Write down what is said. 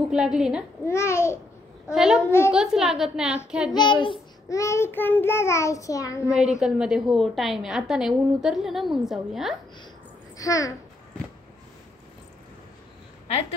भूक लागली ना? नाही. ह्याला भूकच लागत नाही अख्ख्या दिवस. मेडिकलला जायचे आम्हाला. मेडिकलमध्ये हो टाइम आहे आता, नाही ऊन उतरलं ना मग जाऊया. हा. आता.